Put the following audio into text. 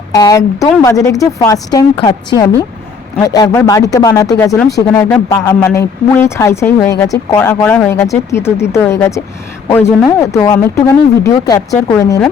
একদম বাজে লেগেছে। ফার্স্ট টাইম খাচ্ছি আমি। একবার বাড়িতে বানাতে গেছিলাম, সেখানে একটা মানে পুড়ে ছাই ছাই হয়ে গেছে, কড়া কড়া হয়ে গেছে, তিতো তিতো হয়ে গেছে, ওই জন্য তো আমি একটুখানি ভিডিও ক্যাপচার করে নিলাম।